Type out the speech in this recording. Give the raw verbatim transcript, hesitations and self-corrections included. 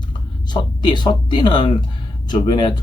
소띠, 소띠는 주변에.